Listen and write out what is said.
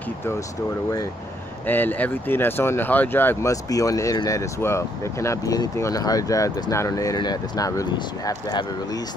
Keep those stored away. And everything that's on the hard drive must be on the internet as well. There cannot be anything on the hard drive that's not on the internet, that's not released. You have to have it released.